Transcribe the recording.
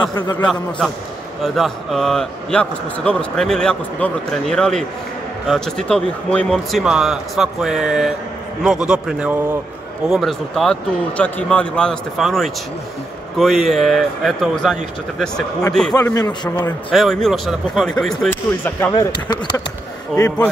Napred da gledamo sad. Da, jako smo se dobro spremili, jako smo dobro trenirali. Čestitao bih mojim momcima, svako je mnogo doprineo ovom rezultatu, čak i mali Vlada Stefanović, koji je, eto, u zadnjih 40 sekundi. Aj, pohvali Miloša, molim te. Evo i Miloša da pohvalim koji stoji tu iza kamere. I